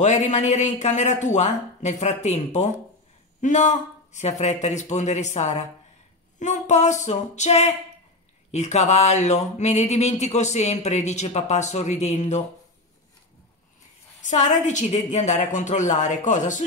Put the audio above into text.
Vuoi rimanere in camera tua nel frattempo? No, si affretta a rispondere Sara. Non posso, c'è il cavallo, me ne dimentico sempre, dice papà sorridendo. Sara decide di andare a controllare cosa succede.